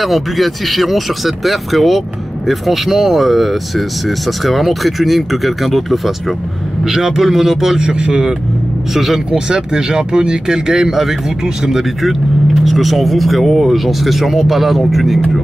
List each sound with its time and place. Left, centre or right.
0.0 s speech: centre
6.8 s speech: centre
7.8 s speech: right
8.9 s speech: centre
9.3 s speech: centre